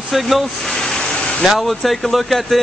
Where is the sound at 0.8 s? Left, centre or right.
Centre.